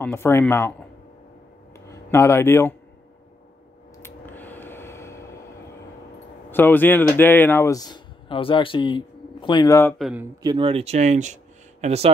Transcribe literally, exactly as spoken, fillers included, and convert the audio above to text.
on the frame mount. Not ideal. So it was the end of the day, and I was I was actually cleaning up and getting ready to change, and decided.